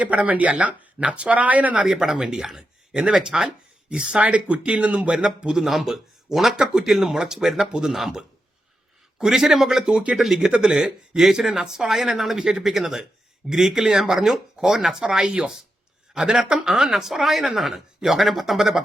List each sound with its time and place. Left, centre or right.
0.0 s speech: right
1.8 s speech: centre; by 5.1 s right
5.1 s speech: centre
5.6 s speech: centre; by 10.2 s right
10.2 s speech: centre
15.2 s speech: right
16.1 s speech: centre